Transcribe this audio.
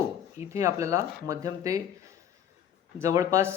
इथे आपल्याला मध्यम ते जवळपास.